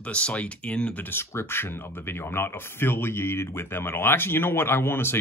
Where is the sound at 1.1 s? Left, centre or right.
Left.